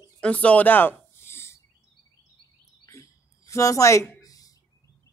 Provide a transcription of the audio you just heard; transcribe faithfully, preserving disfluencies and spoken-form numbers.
And sold out. So it's like,